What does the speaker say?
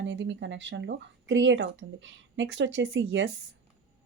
అనేది మీ కనెక్షన్లో క్రియేట్ అవుతుంది. నెక్స్ట్ వచ్చేసి ఎస్.